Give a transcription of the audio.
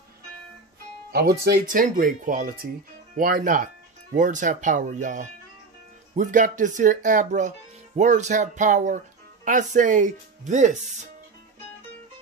I would say 10 grade quality. Why not? Words have power, y'all. We've got this here, Abra. Words have power. I say this.